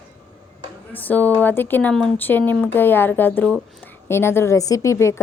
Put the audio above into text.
So ಅದಕ್ಕಿಂತ ಮುಂಚೆ ನಿಮ್ಗೆ ಯಾರಿಗಾದರೂ ಏನಾದರೂ ರೆಸಿಪಿ ಬೇಕಾ?